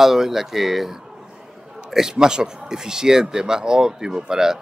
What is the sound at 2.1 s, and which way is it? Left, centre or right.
A man's voice, centre.